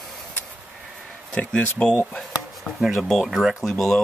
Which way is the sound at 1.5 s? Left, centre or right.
Centre.